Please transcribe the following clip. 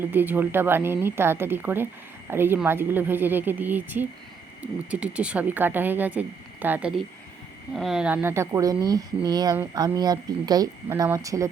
দিয়ে ঝোলটা বানিয়ে নিই তাড়াতাড়ি করে। আর এই যে মাছগুলো ভেজে রেখে দিয়েছি, উচ্ছে টুচ্ছে সবই কাটা হয়ে গেছে, তাড়াতাড়ি রান্নাটা করে নিই। নিয়ে আমি আর পিঙ্কাই, মানে আমার ছেলে।